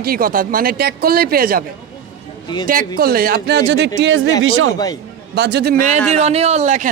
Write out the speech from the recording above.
কি কথা, মানে ট্যাগ করলেই পেয়ে যাবে। ট্যাগ করলেই আপনারা যদি টিএসবি ভিশন বা যদি মেহেদি রনিও লেখেন।